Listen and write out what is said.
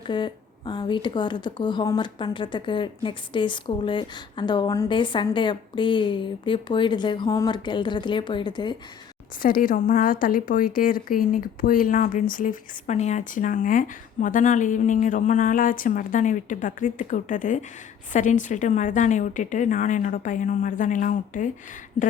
வீட்டுக்கு வர்றதுக்கு, ஹோம்ஒர்க் பண்ணுறதுக்கு, next day school, அந்த one day Sunday அப்படியே போயிடுது. ஹோம்ஒர்க் எழுதுறதுலேயே போயிடுது. சரி, ரொம்ப நாளாக தள்ளி போயிட்டே இருக்குது, இன்றைக்கி போயிடலாம் அப்படின்னு சொல்லி ஃபிக்ஸ் பண்ணியாச்சு. நாங்கள் மொதல் நாள் ஈவினிங் ரொம்ப நாளாச்சு மருதாணி விட்டு, பக்ரீத்துக்கு விட்டது. சரின்னு சொல்லிட்டு மருதாணி விட்டுட்டு நானும் என்னோடய பையனும் மருதாணிலாம் விட்டு.